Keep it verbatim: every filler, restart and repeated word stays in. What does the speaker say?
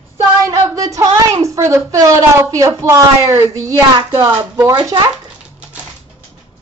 Sign of the times for the Philadelphia Flyers, Jakub Voracek.